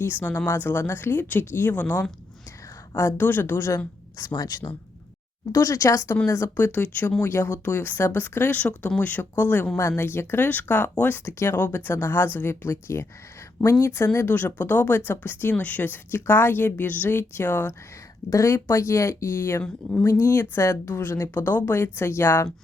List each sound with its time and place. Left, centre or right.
0.0 s speech: left
2.9 s speech: left
4.4 s speech: left
6.7 s speech: left
7.2 s speech: left